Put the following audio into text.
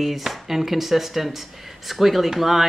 These inconsistent squiggly lines.